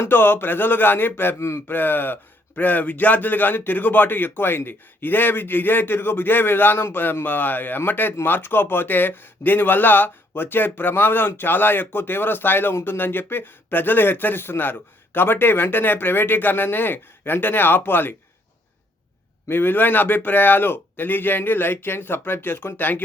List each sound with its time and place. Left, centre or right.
0.0 s speech: left
1.6 s speech: left
19.5 s speech: left